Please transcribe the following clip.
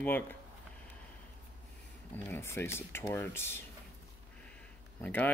Book. I'm going to face it towards my guy.